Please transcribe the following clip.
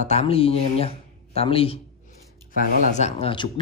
8 ly nha em nhé, 8 ly. Và nó là dạng trục.